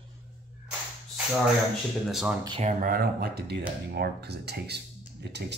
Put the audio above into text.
Sorry, I'm chipping this on camera. I don't like to do that anymore because it takes